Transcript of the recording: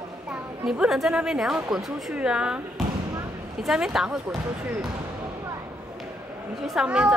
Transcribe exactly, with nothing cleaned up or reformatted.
你不能在那边，你还会滚出去啊！你在那边打会滚出去。你去上面。